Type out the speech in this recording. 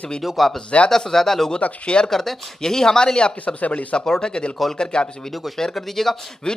Video को आप ज्यादा से ज्यादा लोगों तक शेयर कर दें, यही हमारे लिए आपकी सबसे बड़ी सपोर्ट है कि दिल खोल करके आप इस वीडियो को शेयर कर दीजिएगा।